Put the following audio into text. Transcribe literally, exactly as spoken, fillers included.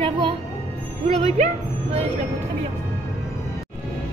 La vois. Vous la voyez bien? Ouais, je la vois très bien.